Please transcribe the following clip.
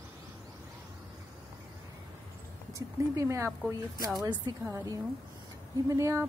जितनी भी मैं आपको ये फ्लावर्स दिखा रही हूँ, ये मैंने।